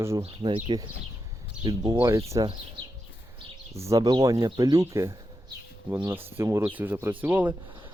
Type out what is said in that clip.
На яких відбувається забивання пилюки. Вони у нас в цьому році вже працювали.